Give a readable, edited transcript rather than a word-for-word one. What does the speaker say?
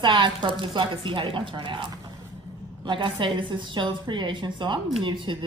Size purposes so I can see how they're gonna turn out. Like I say, this is Shella's Creation, so I'm new to